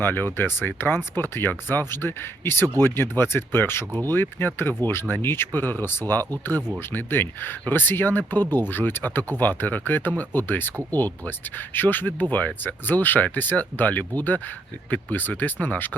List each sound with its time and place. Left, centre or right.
0.0 s speech: left